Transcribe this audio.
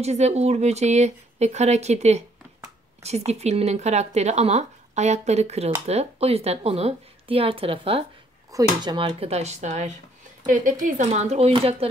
Mucize Uğur Böceği ve Kara Kedi çizgi filminin karakteri ama ayakları kırıldı. O yüzden onu diğer tarafa koyacağım arkadaşlar. Evet, epey zamandır oyuncaklar.